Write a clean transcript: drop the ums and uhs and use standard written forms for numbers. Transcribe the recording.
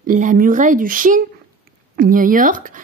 La muraille de Chine, New York.